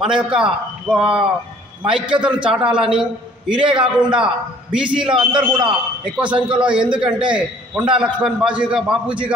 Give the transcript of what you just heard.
మన యొక్క ఐక్యతను చాటాలని, ఇదే కాకుండా బీసీలో అందరూ కూడా ఎక్కువ సంఖ్యలో, ఎందుకంటే కొండా లక్ష్మణ్ బాపూజీ.